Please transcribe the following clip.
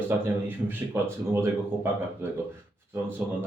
Ostatnio mieliśmy przykład młodego chłopaka, którego wtrącono na